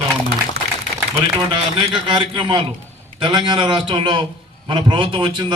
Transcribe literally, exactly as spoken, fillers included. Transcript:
ఉన్నాను. మరి ఇటువంటి అనేక కార్యక్రమాలు తెలంగాణ రాష్ట్రంలో మన ప్రభుత్వం వచ్చిన.